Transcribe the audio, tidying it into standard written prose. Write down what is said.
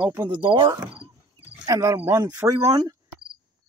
Open the door and let them run free run.